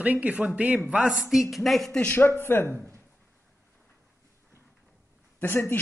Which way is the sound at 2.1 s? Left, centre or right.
Left.